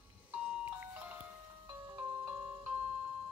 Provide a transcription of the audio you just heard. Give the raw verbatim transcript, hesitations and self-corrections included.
(no speech)